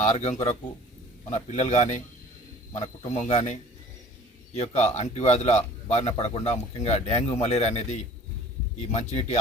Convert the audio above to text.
ఆరోగ్యం కొరకు మన పిల్లలు కానీ మన కుటుంబం కానీ ఈ యొక్క అంటువ్యాధుల బారిన పడకుండా, ముఖ్యంగా డెంగ్యూ, మలేరియా అనేది ఈ మంచినీటి.